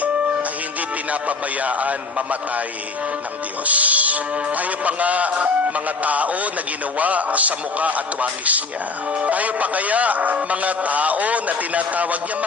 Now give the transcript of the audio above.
Ay hindi pinapabayaan mamatay ng Diyos. Tayo pa nga mga tao na ginawa sa mukha at wangis niya. Tayo pa kaya mga tao na tinatawag niya.